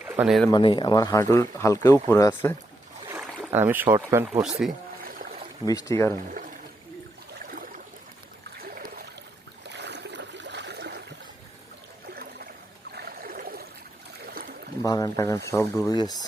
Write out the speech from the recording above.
মানে আমার হাঁটুর হালকা উপরে আছে, আর আমি শর্ট প্যান্ট পরছি বৃষ্টির কারণে। বাগান টাগান সব ডুবে গেছে।